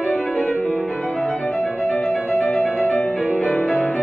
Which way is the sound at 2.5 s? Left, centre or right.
Left.